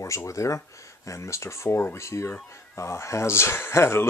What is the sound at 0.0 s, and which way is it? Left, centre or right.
Speech, left.